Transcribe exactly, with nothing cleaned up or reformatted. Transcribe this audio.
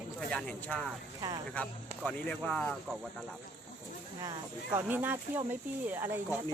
อุทยานแห่งชาติ ค่ะ นะครับเกาะนี้เรียกว่าเกาะวัตลับ ค่ะ ขอบคุณครับ เกาะนี้น่าเที่ยวไหมพี่อะไร เกาะ เงี้ย